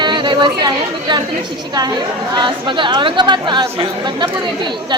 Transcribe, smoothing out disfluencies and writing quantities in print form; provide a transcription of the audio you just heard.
रहिवासी आहे. मी प्राथमिक शिक्षिका आहे. बघा, औरंगाबाद बदनापूर येथील.